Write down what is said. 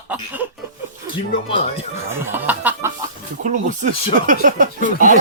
김병만 아니야? 콜럼버스.